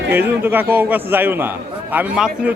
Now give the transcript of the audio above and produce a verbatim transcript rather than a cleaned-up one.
এই জন্য তো কাকা ওর কাছে যাইও না, আমি মাছ।